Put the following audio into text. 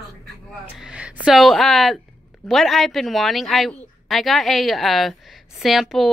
So, what I've been wanting, I got a sample.